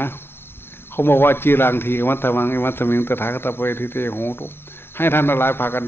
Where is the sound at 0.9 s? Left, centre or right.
Left.